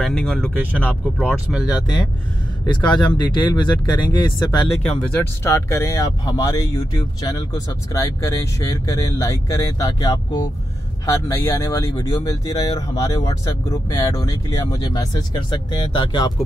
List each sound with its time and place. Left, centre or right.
0.0 s speech: centre
2.6 s speech: centre